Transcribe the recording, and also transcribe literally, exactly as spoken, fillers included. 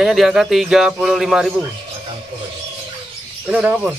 Di angka tiga puluh lima ribu. Ini udah ngapur.